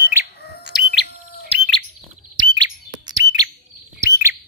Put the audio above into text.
(no speech)